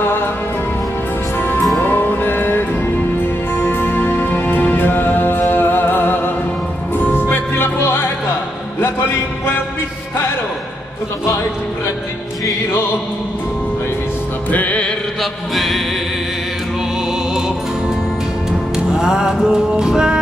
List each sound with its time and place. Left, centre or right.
0.0 s music: left
1.8 s music: left
14.5 s music: left
15.5 s music: centre
18.9 s music: centre